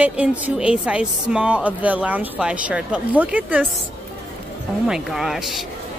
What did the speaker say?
Fit into a size small of the Loungefly shirt, but look at this. Oh my gosh.